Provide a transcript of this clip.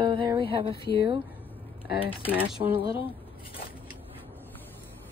So there we have a few. I smashed one a little.